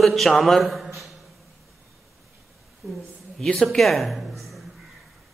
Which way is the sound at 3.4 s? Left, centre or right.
Centre.